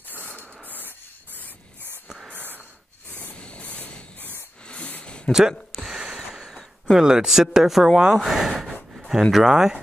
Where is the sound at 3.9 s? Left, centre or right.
Left.